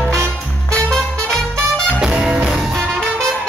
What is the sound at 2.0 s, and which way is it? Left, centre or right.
Music, centre.